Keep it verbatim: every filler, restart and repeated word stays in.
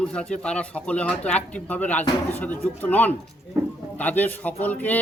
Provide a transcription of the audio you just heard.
আছে, তারা সকলে হয়তো অ্যাক্টিভভাবে রাজনীতির সাথে যুক্ত নন, তাদের সকলকে।